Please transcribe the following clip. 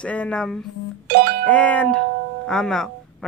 And I'm out.